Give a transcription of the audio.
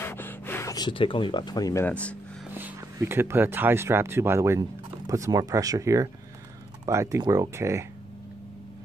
It should take only about 20 minutes. We could put a tie strap too, by the way, and put some more pressure here, but I think we're okay.